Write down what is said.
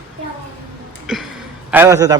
આવ્યા છે.